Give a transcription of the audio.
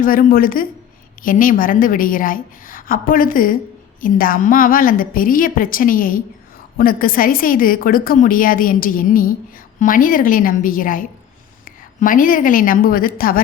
வரும்பொழுது என்னை மறந்து விடுகிறாய். அப்பொழுது இந்த அம்மாவால் அந்த பெரிய பிரச்சனையை உனக்கு சரி செய்து கொடுக்க முடியாது என்று எண்ணி மனிதர்களை நம்புகிறாய். மனிதர்களை நம்புவது தவறு.